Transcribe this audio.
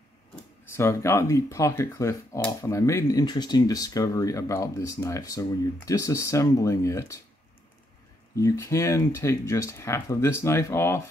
So I've got the pocket clip off, and I made an interesting discovery about this knife. So when you're disassembling it, you can take just half of this knife off.